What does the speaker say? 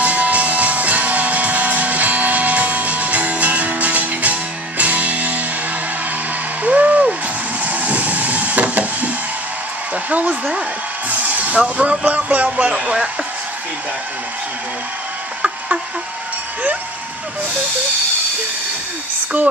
Woo! The hell was that? Oh, blah, blah, blah, blah, blah. Feedback from the keyboard. Score.